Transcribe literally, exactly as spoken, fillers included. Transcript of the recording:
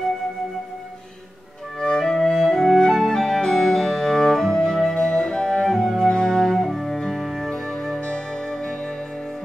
(no speech)